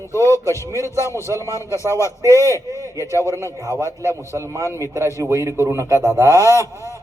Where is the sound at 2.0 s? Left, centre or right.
Right.